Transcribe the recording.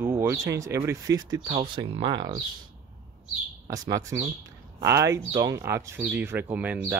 Do oil change every 50,000 miles as maximum. I don't actually recommend that.